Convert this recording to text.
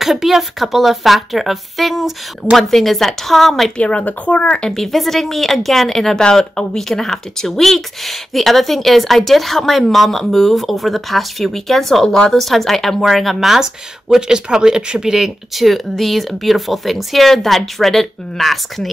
Could be a couple of factor of things. One thing is that Tom might be around the corner and be visiting me again in about a week and a half to 2 weeks. The other thing is I did help my mom move over the past few weekends, so a lot of those times I am wearing a mask, which is probably attributing to these beautiful things here, that dreaded maskne.